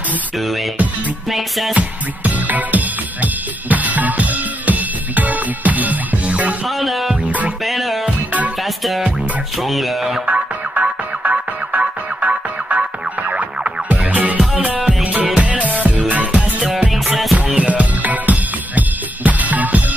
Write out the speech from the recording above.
Do it. Makes us harder, better, faster, stronger. Work it harder, make it better, do it faster, makes us stronger.